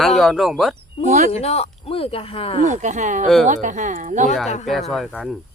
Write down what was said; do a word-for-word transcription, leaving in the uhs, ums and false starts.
างย้อนลงเบิด มือเนาะมือก็หา มือกะหา เออ หัวกะหาเนาะ นี่ได้แปรซอยกัน